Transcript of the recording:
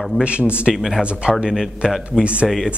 Our mission statement has a part in it that we say it's